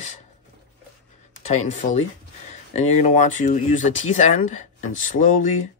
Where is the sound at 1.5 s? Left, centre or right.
Left.